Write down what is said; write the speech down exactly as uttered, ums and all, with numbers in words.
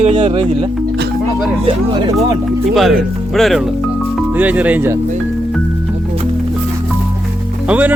കഴിഞ്ഞാൽ റേഞ്ച് ഇല്ല. ഈ പാലം ഇവിടെ വരെ ഉള്ളു. ഇത് കഴിഞ്ഞ റേഞ്ചാ. അപ്പൊ.